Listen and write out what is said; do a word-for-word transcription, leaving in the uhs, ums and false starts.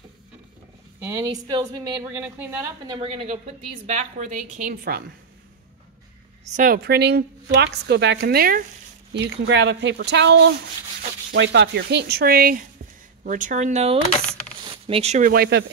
Any spills we made, we're gonna clean that up, and then we're gonna go put these back where they came from. So printing blocks go back in there. You can grab a paper towel, wipe off your paint tray, return those. Make sure we wipe up